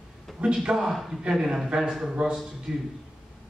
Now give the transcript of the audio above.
Which God prepared in advance for us to do.